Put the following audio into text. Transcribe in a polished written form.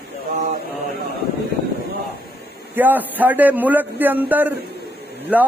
کیا ساڈے ملک دے اندر لا